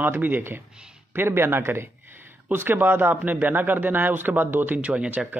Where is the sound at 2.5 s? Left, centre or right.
Right.